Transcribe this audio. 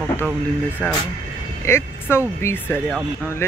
तौलिँदैछ अब 120 अरे।